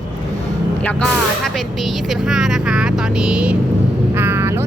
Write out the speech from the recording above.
แล้วก็ถ้าเป็นปี 25 นะคะ ตอนนี้ รถ